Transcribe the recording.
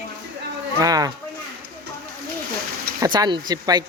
คันซั่นสิไป